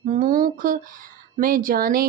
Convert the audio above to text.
मुख में जाने।